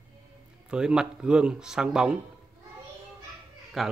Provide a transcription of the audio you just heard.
Với mặt gương sáng bóng. Cả.